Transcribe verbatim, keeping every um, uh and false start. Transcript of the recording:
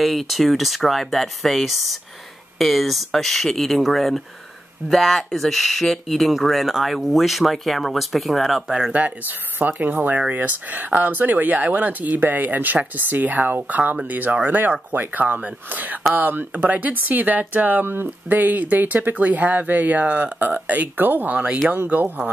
To describe that face is a shit-eating grin. That is a shit-eating grin. I wish my camera was picking that up better. That is fucking hilarious. Um, so anyway, yeah, I went onto eBay and checked to see how common these are, and they are quite common. Um, but I did see that um, they they typically have a, uh, a Gohan, a young Gohan.